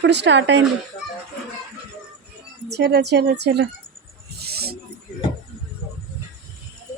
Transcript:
ఇప్పుడు స్టార్ట్ అయింది. చలో చలో చలో.